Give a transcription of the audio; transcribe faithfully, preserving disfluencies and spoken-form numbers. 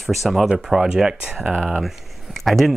For some other project. Um, I didn't